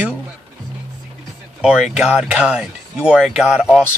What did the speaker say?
You are a God kind. You are a God awesome.